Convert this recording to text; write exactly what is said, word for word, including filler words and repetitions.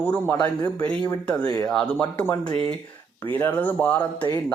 நூறு மடங்கு பெருகிவிட்டது. அது மட்டுமன்றி பிறரது பாரத்தை.